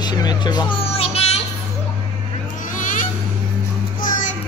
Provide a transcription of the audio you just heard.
Și mie ceva.